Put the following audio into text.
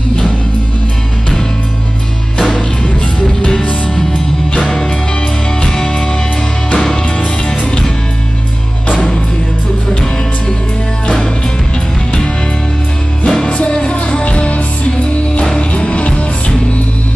Yes, they see. Taking for granted things that I see.